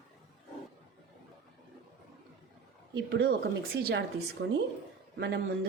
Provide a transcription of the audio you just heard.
ఇప్పుడు ఒక mixie jar తీసుకొని మనం ముందు.